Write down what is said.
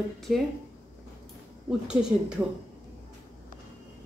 হচ্ছে উচ্ছে সেদ্ধ।